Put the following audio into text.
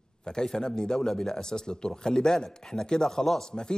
فكيف نبني دولة بلا أساس للطرق؟ خلي بالك إحنا كده خلاص مفيش.